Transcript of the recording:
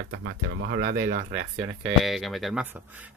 Cartas Master. Vamos a hablar de las reacciones que mete el mazo.